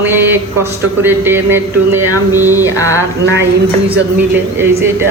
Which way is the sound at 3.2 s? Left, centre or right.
Right.